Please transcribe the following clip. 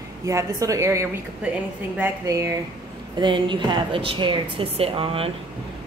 You have this little area where you can put anything back there. And then you have a chair to sit on.